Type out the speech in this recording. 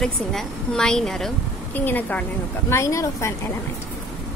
മാട്രിക്സിന്റെ മൈനർ എങ്ങനെ കാണുന്നത് നോക്കാം. Minor of an element.